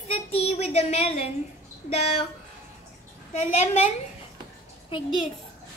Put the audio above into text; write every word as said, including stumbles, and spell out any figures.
The tea with the melon, the the lemon, like this.